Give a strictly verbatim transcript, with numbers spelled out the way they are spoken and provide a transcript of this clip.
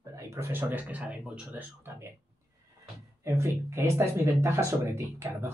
Pero hay profesores que saben mucho de eso también. En fin, que esta es mi ventaja sobre ti, que a lo mejor